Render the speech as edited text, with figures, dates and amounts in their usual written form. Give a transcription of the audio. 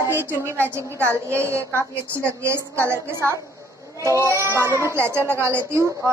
ये चुन्नी मैचिंग की डाल दी है, ये काफी अच्छी लग रही है इस कलर के साथ। तो बालों में क्लेचर लगा लेती हूँ।